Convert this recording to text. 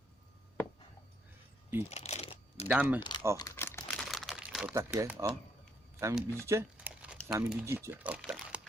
I damy, o takie, o, sami widzicie? Sami widzicie, o tak.